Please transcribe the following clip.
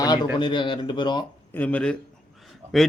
Order பண்ணியிருக்காங்க ரெண்டு பேரும். இதுமாரி.